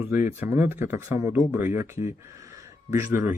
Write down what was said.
Здається, монетки так само добре, як і більш дорогі.